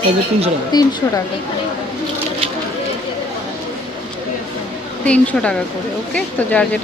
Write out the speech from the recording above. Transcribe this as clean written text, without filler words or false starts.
300 টাকা। 300 টাকা, 300 টাকা করে। ওকে, তো যার যেটা।